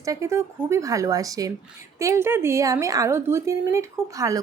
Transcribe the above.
খেতেও খুবই ভালো আসে। তেলটা দিয়ে আমি আরও 2-3 মিনিট খুব ভালো।